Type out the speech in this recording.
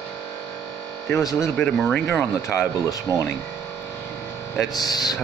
There was a little bit of moringa on the table this morning. It's